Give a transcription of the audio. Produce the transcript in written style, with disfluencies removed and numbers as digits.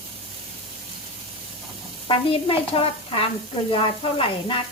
ป้านิดไม่ชอบทานเกลือเท่าไหร่นัก